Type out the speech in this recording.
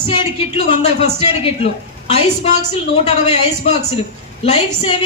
Aid కిట్లు 100 first aid కిట్లు, ice బాక్సులు 160 ఐస్ బాక్సులు, లైఫ్ సేవింగ్.